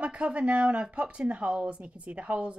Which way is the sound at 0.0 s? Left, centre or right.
Right.